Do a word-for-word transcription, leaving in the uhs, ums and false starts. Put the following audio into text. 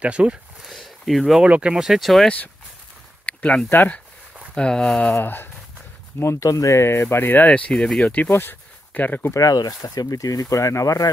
A sur. Y luego lo que hemos hecho es plantar uh, un montón de variedades y de biotipos que ha recuperado la Estación Vitivinícola de Navarra.